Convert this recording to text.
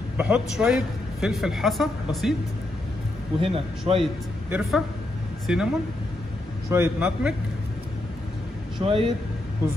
بحط شوية فلفل حصى بسيط، وهنا شوية قرفه cinnamon، شوية nutmeg، شوية.